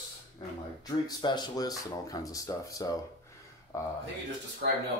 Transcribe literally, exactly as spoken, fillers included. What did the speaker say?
And like drink specialists and all kinds of stuff. So uh, I think you just described Noah.